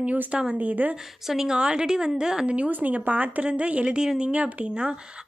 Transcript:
News தான் வந்து இது. ஸோ நீங்கள் ஆல்ரெடி வந்து அந்த நியூஸ் நீங்கள் பார்த்துருந்து எழுதியிருந்தீங்க அப்படின்னா.